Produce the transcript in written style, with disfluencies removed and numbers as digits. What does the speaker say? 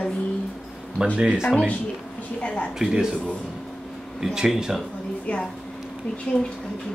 Monday is I mean, she ate like 3 days ago. You changed, huh? 4 days, yeah. We changed.